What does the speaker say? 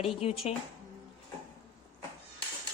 પડી ગયું છે.